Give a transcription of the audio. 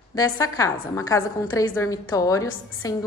Dessa casa. Uma casa com 3 dormitórios, sendo